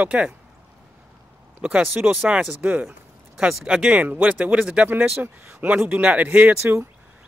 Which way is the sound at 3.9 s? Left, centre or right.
Right.